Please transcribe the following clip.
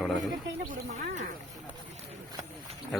கையில கொடுமா.